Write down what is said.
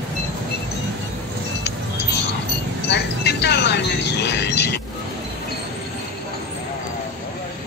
ତିନିଟା।